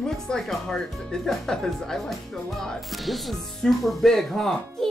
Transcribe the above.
Looks like a heart. It does. I like it a lot. This is super big, huh?